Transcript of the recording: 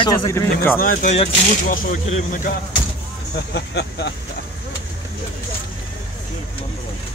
Керівника. Не знаєте, як звуть вашого керівника?